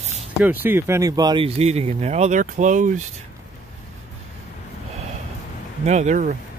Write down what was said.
Let's go see if anybody's eating in there. Oh, they're closed. No, they're